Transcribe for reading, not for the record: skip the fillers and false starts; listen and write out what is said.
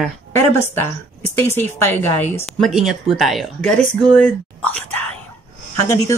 Pero basta, stay safe tayo, guys. Mag-ingat po tayo. God is good all the time. Hanggang dito.